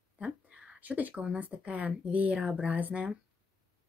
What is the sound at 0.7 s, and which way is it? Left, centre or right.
Speech, right.